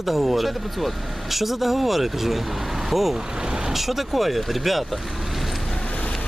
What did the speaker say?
Договори? Мішайте працювати. Що за договори, кажу? Оу, що такое, ребята?